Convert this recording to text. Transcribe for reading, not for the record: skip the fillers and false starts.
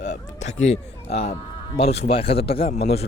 থাকে 1200 বা 1000 টাকা মানুষের।